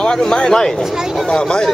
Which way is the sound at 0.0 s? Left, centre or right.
Centre.